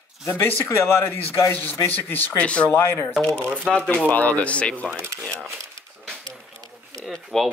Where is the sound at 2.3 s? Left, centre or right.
Left.